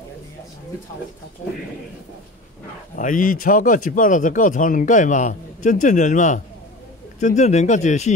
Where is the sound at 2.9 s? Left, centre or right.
Left.